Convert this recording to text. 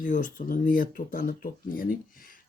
Biliyorsunuz niyet tutanı tutmayanı.